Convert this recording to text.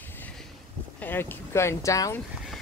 And I keep going down.